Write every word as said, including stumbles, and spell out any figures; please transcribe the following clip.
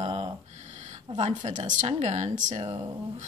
One for the stun gun. So.